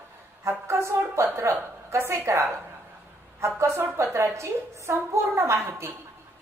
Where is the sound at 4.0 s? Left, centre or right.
Right.